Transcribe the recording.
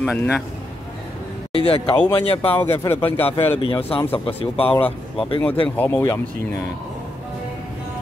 問啦。呢啲係9蚊一包嘅菲律賓咖啡，裏邊有30個小包啦。話俾我聽可唔好飲先啊？